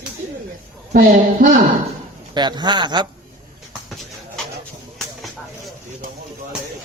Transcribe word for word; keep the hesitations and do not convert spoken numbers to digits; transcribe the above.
แปดห้า แปดห้าครับ